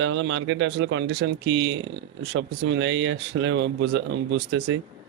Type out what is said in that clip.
তাহলে মার্কেটে আসলে কন্ডিশন কি সব কিছু মিলাই আসলে বুঝতেছি।